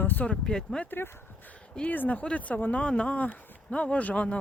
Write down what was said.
45 метрів. І знаходиться вона на Новожанова.